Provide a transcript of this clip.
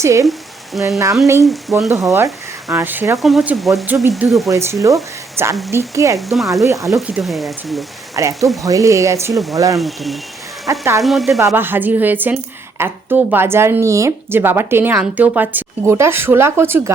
নাম নেই বন্ধ হওয়ার। আর সেরকম হচ্ছে বজ্র বিদ্যুৎও পড়েছিল, চারদিকে একদম আলোয় আলোকিত হয়ে গেছিলো। আর এত ভয় লেগে গেছিলো বলার মতো না। আর তার মধ্যে বাবা হাজির হয়েছেন এত বাজার নিয়ে যে বাবা টেনে আনতেও পারছে। গোটা শোলা কচু।